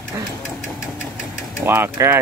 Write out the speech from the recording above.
Wakeh.